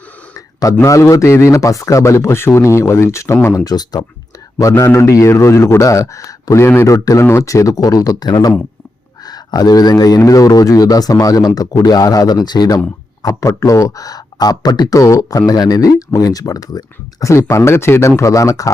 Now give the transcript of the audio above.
14వ తేదీన పస్కా బలి పశువుని వధించడం మనం చూస్తాం. మర్నాడు నుండి 7 రోజులు కూడా పులియని రొట్టెలను చేదుకూరలతో తినడం, అదేవిధంగా 8వ రోజు యూదా సమాజం అంతా కూడి ఆరాధన చేయడం, అప్పటితో పండగ అనేది ముగించబడుతుంది. అసలు ఈ పండగ చేయడానికి ప్రధాన